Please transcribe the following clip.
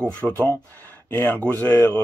Flottant et un Gozer.